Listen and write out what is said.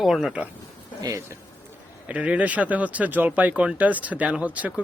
ওড়নাটা এই যে, এটা রেডের সাথে হচ্ছে জলপাই কন্ট্রাস্ট, দেন হচ্ছে খুব।